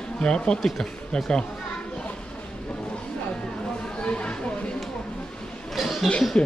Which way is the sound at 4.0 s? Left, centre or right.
Left.